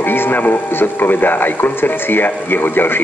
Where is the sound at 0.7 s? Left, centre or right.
Left.